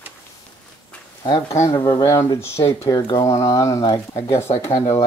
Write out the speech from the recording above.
I have kind of a rounded shape here going on, and I guess I kind of